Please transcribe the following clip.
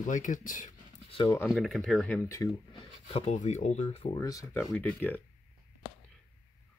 Like it. So I'm going to compare him to a couple of the older Thors that we did get.